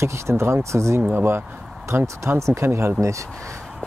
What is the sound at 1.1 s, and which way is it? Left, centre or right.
Speech, right.